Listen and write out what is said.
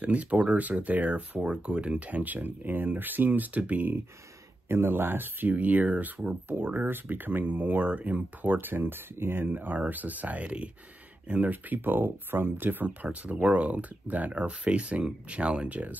And these borders are there for good intention. And there seems to be, in the last few years, where borders are becoming more important in our society. And there's people from different parts of the world that are facing challenges.